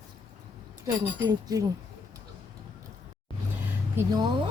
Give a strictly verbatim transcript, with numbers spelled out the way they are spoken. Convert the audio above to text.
เก่งจริงๆ พี่น้อง